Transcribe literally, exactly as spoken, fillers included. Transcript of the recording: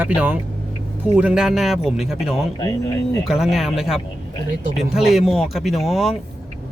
ครับพี่น้อง ภูทางด้านหน้าผมนี่ครับพี่น้องอู้กำลังงามเลยครับ เป็นทะเลหมอกครับพี่น้อง